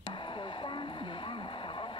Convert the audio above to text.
有山有岸小。